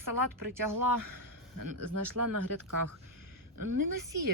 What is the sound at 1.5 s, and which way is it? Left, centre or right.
Speech, right.